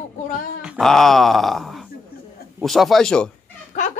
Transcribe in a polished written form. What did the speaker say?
O safa iso?